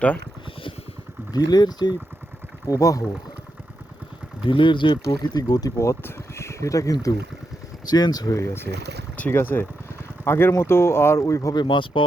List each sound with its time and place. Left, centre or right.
1.3 s speech: left
2.6 s speech: left
4.4 s speech: left
5.7 s speech: left
7.9 s speech: left
8.4 s speech: left
11.5 s speech: left